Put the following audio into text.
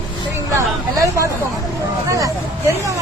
சரிங்களா? எல்லாரும் பாத்துக்கோங்க. தெரிஞ்சவங்க.